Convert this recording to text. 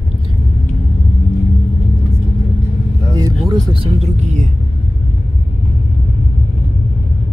Здесь горы совсем другие.